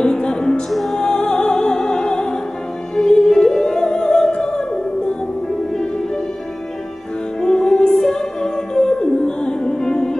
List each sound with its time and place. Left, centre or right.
0.0 s music: left
0.7 s music: centre
0.9 s music: centre
7.4 s music: centre